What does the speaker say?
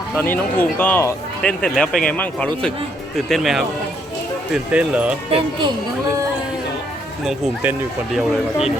ตอนนี้น้องภูมิก็เต้นเสร็จแล้วเป็นไงมั่งความรู้สึกตื่นเต้นไหมครับ ตื่นเต้นเหรอ เต้นเก่งจังเลย น้องภูมิเต้นอยู่คนเดียวเลยเมื่อกี้นี้